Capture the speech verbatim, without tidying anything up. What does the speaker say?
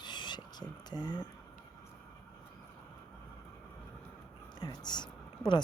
Şu şekilde. Evet. Burası.